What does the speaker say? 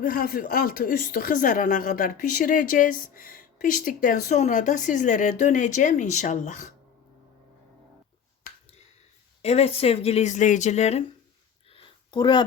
Bir hafif altı üstü kızarana kadar pişireceğiz. Piştikten sonra da sizlere döneceğim inşallah. Evet sevgili izleyicilerim. Kurabiye.